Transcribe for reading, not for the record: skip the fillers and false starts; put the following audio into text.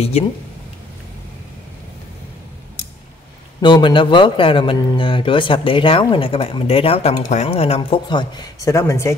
Dính. Nui mình đã vớt ra rồi, mình rửa sạch để ráo rồi nè các bạn. Mình để ráo tầm khoảng 5 phút thôi. Sau đó mình sẽ